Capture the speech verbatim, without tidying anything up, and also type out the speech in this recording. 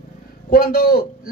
Cuando.